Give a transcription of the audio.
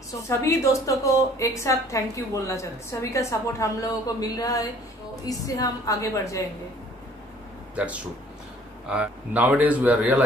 सभी दोस्तों को एक साथ thank you बोलना चाहते हैं। सभी का सपोर्ट हम लोगों को मिल रहा है, तो इससे हम आगे बढ़ जाएंगे। That's true. Nowadays we are realizing.